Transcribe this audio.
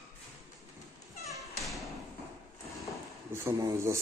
Bu tomonimizda.